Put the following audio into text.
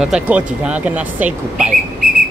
再过几天要跟他 say goodbye。